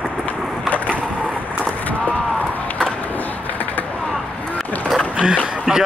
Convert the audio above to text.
You